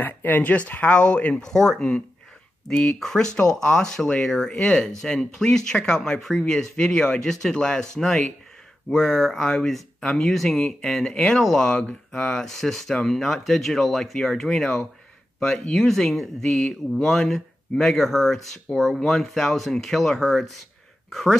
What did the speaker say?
And just how important the crystal oscillator is. And please check out my previous video I just did last night where I'm using an analog system, not digital like the Arduino, but using the 1 megahertz or 1000 kilohertz crystal.